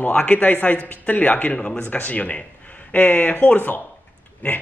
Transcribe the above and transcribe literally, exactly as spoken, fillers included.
開けたいサイズぴったりで開けるのが難しいよね。えー、ホールソー。ね。